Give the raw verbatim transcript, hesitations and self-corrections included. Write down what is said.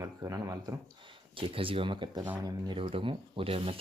መልኩ ይሆናል ማለት ነው። ከዚህ በመቀጠል አሁን የምንሄደው ደግሞ ወደ።